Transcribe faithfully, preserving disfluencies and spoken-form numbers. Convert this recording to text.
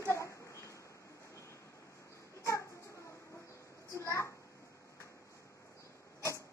এটা হচ্ছে চুলা।